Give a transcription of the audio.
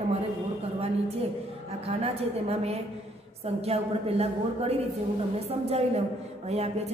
તમારે ગોળ કરવાની છે. આ ખાના છે તેમાં મેં સંખ્યા ઉપર પહેલાં ગોળ કરી છે, હું તમને સમજાવી લઉં. અહીં આપ્યા છે.